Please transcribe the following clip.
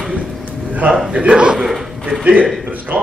Huh? It did look good. It did, but it's gone.